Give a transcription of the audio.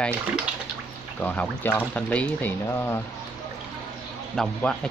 Còn không cho, không thanh lý thì nó đông quá.